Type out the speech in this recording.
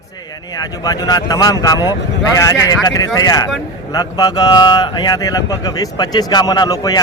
છે એની આજુબાજુના તમામ ગામો અહીંયા આજે એકત્રિત થયા. લગભગ અહીંયાથી લગભગ 20-25 ગામોના લોકો અહીંયા.